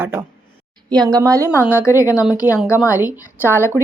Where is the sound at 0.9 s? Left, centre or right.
Right.